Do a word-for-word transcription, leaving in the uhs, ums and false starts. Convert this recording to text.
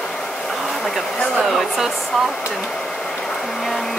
Oh, like a pillow. It's so soft and.